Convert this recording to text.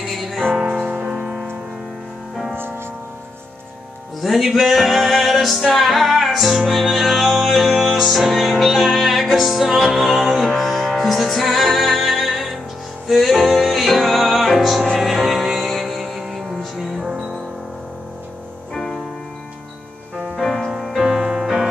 Well, then you better start swimming or you'll sink like a stone. 'Cause the times, they are changing.